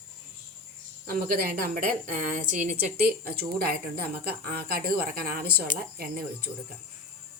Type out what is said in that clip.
നമുക്ക് വേണ്ട നമ്മുടെ ചീനിച്ചട്ടി ചൂടായിട്ടുണ്ട്. നമുക്ക് ആ കടുക് വറക്കാൻ ആവശ്യമുള്ള എണ്ണ ഒഴിച്ചു കൊടുക്കാം.